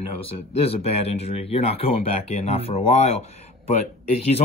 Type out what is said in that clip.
Knows it. This is a bad injury. You're not going back in, not for a while. But he's